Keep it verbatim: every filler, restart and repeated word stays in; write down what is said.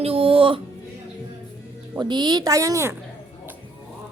อยู่ สวัสดีตายยังเนี่ย